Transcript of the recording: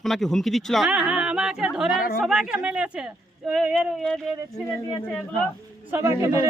আপনাকে হুমকি দিচ্ছিল? হ্যাঁ, আমাকে ধরে সবাইকে মেরেছে, এর ছিঁড়ে দিয়েছে, এগুলো সবাইকে মেরে।